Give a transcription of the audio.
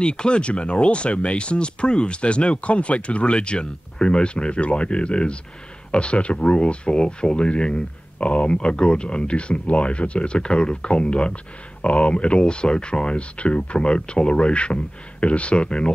Many clergymen are also Masons proves there's no conflict with religion. Freemasonry, if you like, is a set of rules for leading a good and decent life. It's a code of conduct. It also tries to promote toleration. It is certainly not